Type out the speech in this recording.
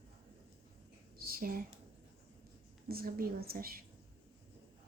Się zrobiło coś.